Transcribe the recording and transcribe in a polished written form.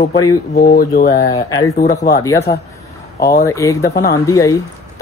ऊपर ही वो जो है L2 रखवा दिया था। और एक दफ़ा ना आंधी आई।